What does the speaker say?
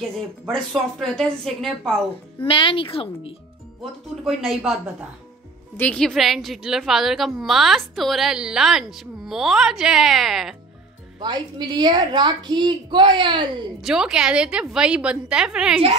से बड़े सॉफ्ट रहते हैं ऐसे सेकने में पाओ। मैं नहीं खाऊंगी। वो तो तूने कोई नई बात बता। देखिए friends, Hitler father का मस्त हो रहा है लंच, मौज है। वाइफ मिली है राखी गोयल, जो कह देते वही बनता है फ्रेंड्स।